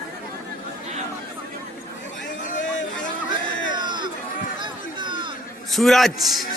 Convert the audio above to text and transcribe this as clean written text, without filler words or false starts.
Suraj.